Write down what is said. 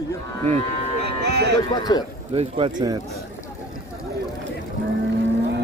2.400. 2.400.